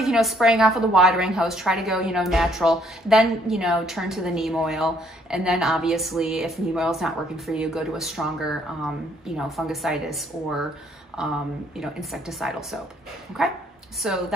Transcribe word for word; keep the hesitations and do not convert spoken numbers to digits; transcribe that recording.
You know, spraying off with a watering hose, try to go, you know, natural, then, you know, turn to the neem oil. And then obviously if neem oil is not working for you, go to a stronger, um, you know, fungicides or, um, you know, insecticidal soap. Okay. So that.